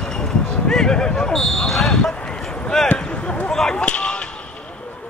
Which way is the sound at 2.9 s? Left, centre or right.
Left.